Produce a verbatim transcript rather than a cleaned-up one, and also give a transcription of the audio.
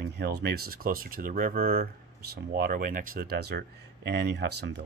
Hills. Maybe this is closer to the river, some waterway next to the desert, and you have some buildings.